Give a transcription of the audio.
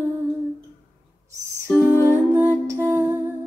සුවඳට.